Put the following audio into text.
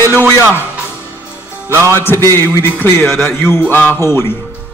Hallelujah. Lord, today we declare that you are holy.